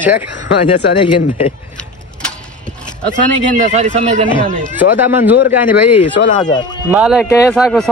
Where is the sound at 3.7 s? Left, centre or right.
Centre.